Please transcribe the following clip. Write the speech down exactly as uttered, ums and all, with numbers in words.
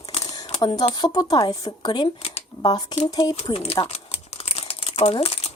먼저 소프트 아이스크림 마스킹 테이프입니다. 이거는